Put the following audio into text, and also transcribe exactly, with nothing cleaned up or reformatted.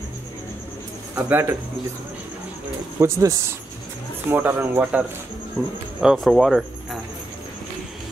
A battery. This What's this? It's motor and water. Oh, for water. Ah.